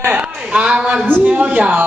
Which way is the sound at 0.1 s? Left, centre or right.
Right.